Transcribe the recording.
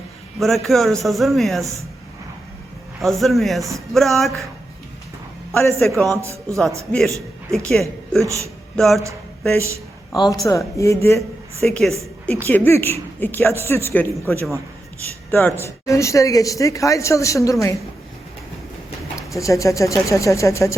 Bırakıyoruz. Hazır mıyız? Hazır mıyız? Bırak. Ara sekont. Uzat. 1, 2, 3, 4, 5, 6, 7, 8, 2. Bük. 2. Attitude göreyim kocaman. 3, 4. Dönüşlere geçtik. Haydi çalışın, durmayın. Ça ça ça ça ça ça ça ça ça.